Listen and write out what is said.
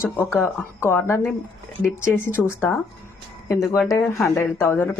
ఒక కార్నర్ని డిప్ చేసి చూస్తా, ఎందుకంటే 100,000.